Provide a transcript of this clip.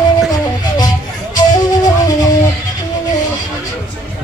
(no speech)